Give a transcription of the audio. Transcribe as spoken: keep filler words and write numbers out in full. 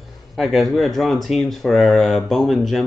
All right, guys, we are drawing teams for our uh, Bowman Gem.